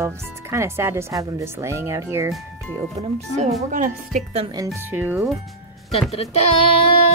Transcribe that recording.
It's kind of sad to just have them just laying out here after we open them. So we're going to stick them into... Da, da, da, da.